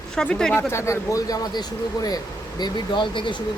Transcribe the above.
সবই তৈরি করতে পারবেন। বাচ্চাদের গোল জামা থেকে শুরু করে বেবি ডল থেকে শুরু।